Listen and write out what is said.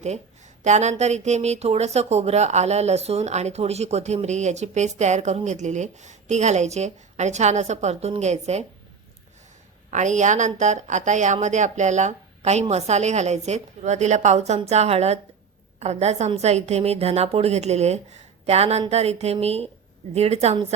त्यानंतर इथे मी थोडंसं खोबरं, आलं, लसूण आणि थोडीशी कोथिंबीर याची पेस्ट तयार करून घेतलेली आहे, ती घालायची आहे आणि छान असं परतून घ्यायचं आहे. आणि यानंतर आता यामध्ये आपल्याला काही मसाले घालायचे आहेत. सुरुवातीला पाव चमचा हळद, अर्धा चमचा इथे मी धनापूड घेतलेली आहे. त्यानंतर इथे मी 1.5 चमचा.